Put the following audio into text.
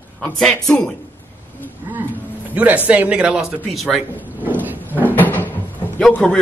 I'm tattooing. You that same nigga that lost the Peach, right? Your career.